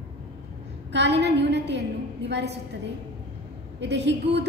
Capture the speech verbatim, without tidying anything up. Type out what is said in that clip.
ಕಾಲಿನ ನ್ಯೂನತೆಯನ್ನು ನಿವಾರಿಸುತ್ತದೆ. ಎದೆ ಹಿಗ್ಗುವುದು.